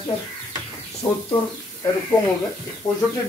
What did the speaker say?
70 এরকম হবে, 65।